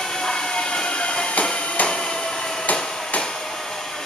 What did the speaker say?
(no speech)